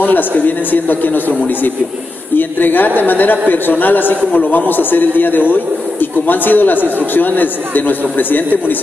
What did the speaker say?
Las que vienen siendo aquí en nuestro municipio, y entregar de manera personal, así como lo vamos a hacer el día de hoy y como han sido las instrucciones de nuestro presidente municipal.